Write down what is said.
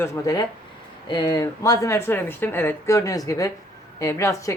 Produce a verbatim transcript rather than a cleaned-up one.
Modele. E, malzemeleri söylemiştim. Evet, gördüğünüz gibi e, biraz çek.